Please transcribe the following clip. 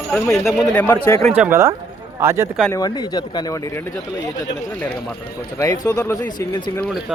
Friends, మరి ఇంతకుముందు number సేకరించాం కదా, ఆ జత కానివ్వండి, ఈ జత కానివ్వండి, రెండు జతలు ఏ జత నచ్చినా నేరుగా మాట్లాడుకోవచ్చు. రైతు సోదరులు వచ్చి ఈ సింగిల్ సింగిల్ కూడా ఇస్తారు.